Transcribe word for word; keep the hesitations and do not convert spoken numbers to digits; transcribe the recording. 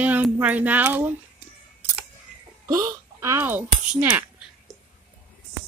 And right now, oh, snap.